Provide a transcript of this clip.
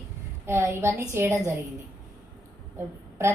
ఇవన్నీ చేయడం జరిగింది.